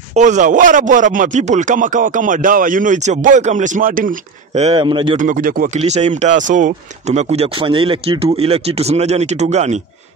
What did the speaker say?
Oza, what up, what up my people, kama kawa kama dawa, you know it's your boy Kamlesh Martin. Mnajua tumekuja kuwakilisha hii mtaa, so tumekuja kufanya ile kitu, si mnajua ni kitu gani?